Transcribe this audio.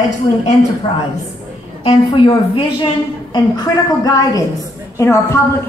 Fledgling enterprise, and for your vision and critical guidance in our public